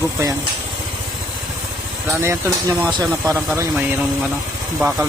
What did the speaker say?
Pa yan. Wala na yan tunog niya mga sir na parang karang yung mayroong ano, bakal.